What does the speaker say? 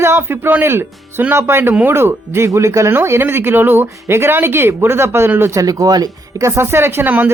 Fipronil 0.3 G గుళికలను 8 కిలోలు ఎకరానికి బురద పదునులో చల్లుకోవాలి. ఇక సస్యరక్షణ మందుల.